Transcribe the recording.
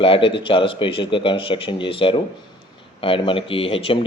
Flat అయితే చాలా స్పేషియస్గా కన్స్ట్రక్షన్ చేశారు. అండ్ మనకి హెచ్ఎండి.